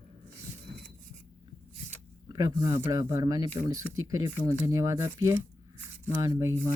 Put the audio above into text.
પ્રભુનો આપણે આભાર માનીએ, પ્રભુની સ્તુતિ કરીએ, પ્રભુને ધન્યવાદ આપીએ. માન મહિમા.